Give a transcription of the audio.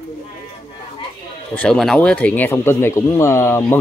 Thực sự mà nói thì nghe thông tin này cũng mừng.